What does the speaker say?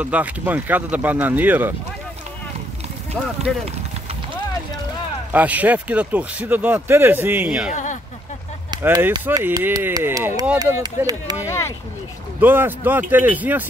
Da arquibancada da Bananeira. Dona Terezinha. A chefe da torcida, Dona Terezinha. É isso aí. Alô, Dona Terezinha. Dona Terezinha.